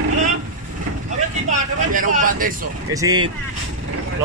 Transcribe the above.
Era un pan de eso. Que sí.